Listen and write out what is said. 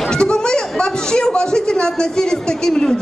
Чтобы мы вообще уважительно относились к таким людям.